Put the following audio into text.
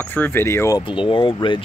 Through video of Laurelridge